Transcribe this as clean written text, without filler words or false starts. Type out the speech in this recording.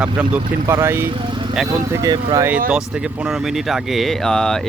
সাবগ্রাম দক্ষিণ পাড়ায় এখন থেকে প্রায় 10 থেকে 15 মিনিট আগে।